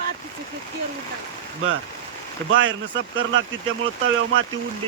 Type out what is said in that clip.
बर, ते बाहेरनं सपकार लागते, त्यामुळे तव्यावर माती उडली.